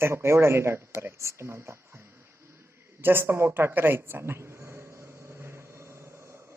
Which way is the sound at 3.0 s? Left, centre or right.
Right.